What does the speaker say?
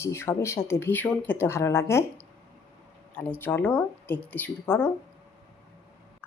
সবের সাথে ভীষণ খেতে ভালো লাগে। তাহলে চলো দেখতে শুরু করো।